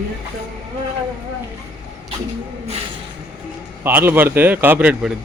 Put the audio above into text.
పాటలు పాడితే కాపీరైట్ పడింది.